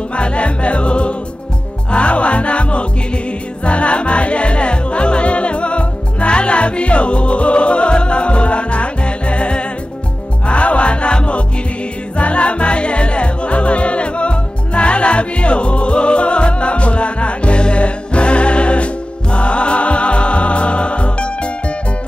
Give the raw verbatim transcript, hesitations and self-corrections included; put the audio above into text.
Malembe o, awa na mokili zala Mayele o, na la vie o, tambola na ngele. Awa na mokili zala Mayele o, na la vie o, tambola na ngele. Ah.